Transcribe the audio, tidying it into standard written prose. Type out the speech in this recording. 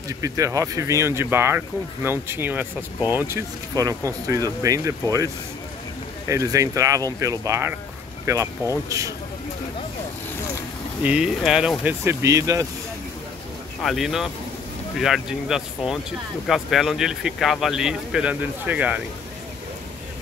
De Peterhof vinham de barco, não tinham essas pontes, que foram construídas bem depois. Eles entravam pelo barco, pela ponte, e eram recebidas ali no Jardim das Fontes do castelo, onde ele ficava ali esperando eles chegarem.